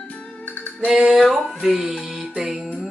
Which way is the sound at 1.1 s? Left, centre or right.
Centre.